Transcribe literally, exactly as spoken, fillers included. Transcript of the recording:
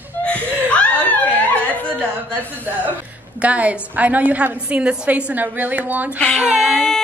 Okay, that's enough, that's enough. Guys, I know you haven't seen this face in a really long time.